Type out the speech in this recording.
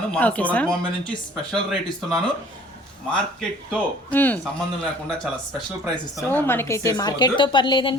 మన సూరత్ బాంబే నుంచి special rate ఇస్తున్నాను. మార్కెట్ తో సంబంధం లేకుండా చాలా స్పెషల్ ప్రైస్ ఇస్తున్నాను. మనకైతే మార్కెట్ తో పర్లేదండి.